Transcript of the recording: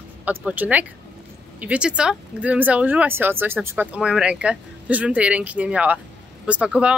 Odpoczynek. I wiecie co? Gdybym założyła się o coś, na przykład o moją rękę, to już bym tej ręki nie miała. Bo spakowałam.